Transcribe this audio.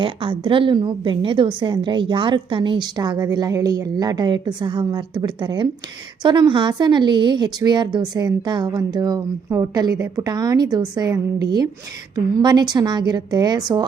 ಅದರಲ್ಲೂ ಬೆಣ್ಣೆ ದೋಸೆ ಅಂದರೆ ಯಾರಿಗೆ ತಾನೇ ಇಷ್ಟ ಆಗೋದಿಲ್ಲ ಹೇಳಿ? ಎಲ್ಲ ಡಯಟು ಸಹ ಮರ್ತು ಬಿಡ್ತಾರೆ. ಸೊ ನಮ್ಮ ಹಾಸನಲ್ಲಿ HVR dosa ಅಂತ ಒಂದು ಹೋಟೆಲ್ ಇದೆ, ಪುಟಾಣಿ ದೋಸೆ ಅಂಗಡಿ, ತುಂಬಾ ಚೆನ್ನಾಗಿರುತ್ತೆ. ಸೊ.